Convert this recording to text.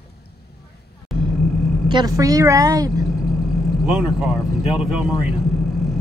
Get a free ride. Loaner car from Deltaville Marina.